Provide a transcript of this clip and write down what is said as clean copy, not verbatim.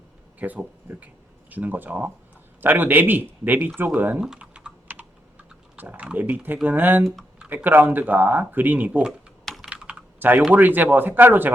계속 이렇게 주는 거죠. 자, 그리고 navi 쪽은, 자, navi 태그는 백그라운드가 green이고, 자, 요거를 이제 뭐 색깔로 제가